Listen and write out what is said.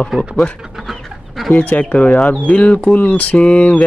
अकबर, ये चेक करो यार, बिल्कुल सेम।